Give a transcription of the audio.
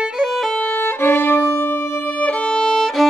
(no speech)